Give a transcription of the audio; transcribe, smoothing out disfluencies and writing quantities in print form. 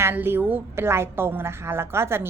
านริ้วเป็นลายตรงนะคะ แล้วก็จะมี